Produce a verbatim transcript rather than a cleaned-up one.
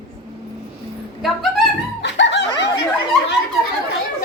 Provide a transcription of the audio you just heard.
Gap.